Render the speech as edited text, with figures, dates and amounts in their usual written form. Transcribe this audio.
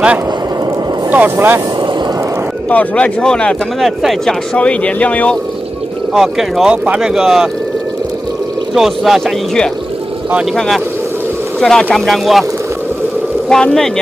来，倒出来，倒出来之后呢，咱们再加稍微一点凉油，啊，跟手把这个肉丝啊加进去，啊，你看看这它粘不粘锅？滑嫩点。